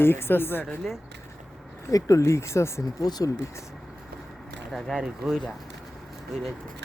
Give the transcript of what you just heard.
Leaks আছে, একটু leaks আছে, প্রচুর লিক্স। একটা গাড়ি গইরা।